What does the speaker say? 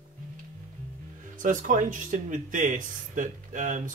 So it's quite interesting with this that.